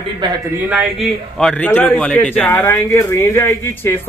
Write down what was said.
बेहतरीन आएगी और रिच लुक वाले चार आएंगे। रेंज आएगी 600।